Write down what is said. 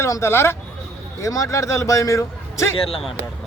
పంపుతారా? ఏం మాట్లాడతారు భయ్ మీరు? ఛీ! కేటీఆర్లా మాట్లాడుతున్నారు.